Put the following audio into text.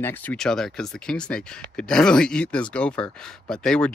Next to each other, because the kingsnake could definitely eat this gopher, but they were